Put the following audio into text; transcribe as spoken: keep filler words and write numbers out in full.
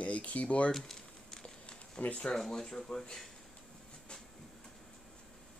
A keyboard. Let me just turn on the lights real quick.